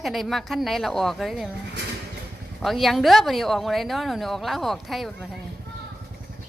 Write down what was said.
คันใดมักคันไหนละออกเลยเนี่ย ออกอย่างเด้อบัดนี้ออกหมดเลยเนาะนี่ออกลาวออกไทยบัดนี้